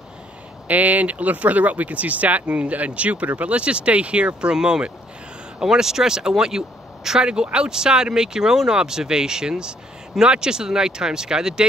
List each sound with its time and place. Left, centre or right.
0.7 s speech: right; by 11.6 s centre